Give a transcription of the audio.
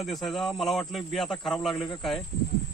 दिसायचा. मला वाटलं बी आता खराब लागलं का काय.